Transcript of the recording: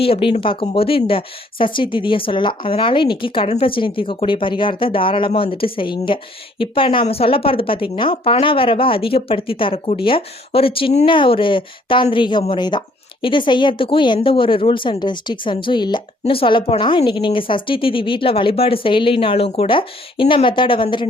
அப்படின்னு பார்க்கும்போது இந்த சஷ்டி திதியை சொல்லலாம். அதனால் இன்றைக்கி கடன் பிரச்சனை தீர்க்கக்கூடிய பரிகாரத்தை தாராளமாக வந்துட்டு செய்யுங்க. இப்போ நாம் சொல்ல போகிறது பார்த்திங்கன்னா, பண வரவை அதிகப்படுத்தி தரக்கூடிய ஒரு சின்ன ஒரு தாந்திரீக முறை தான். இது செய்யறதுக்கும் எந்த ஒரு ரூல்ஸ் அண்ட் ரெஸ்ட்ரிக்ஷன்ஸும் இல்லை. இன்னும் சொல்லப்போனால் இன்றைக்கி நீங்கள் சஷ்டி திதி வீட்டில் வழிபாடு செய்யலைனாலும் கூட இந்த மெத்தடை வந்துட்டு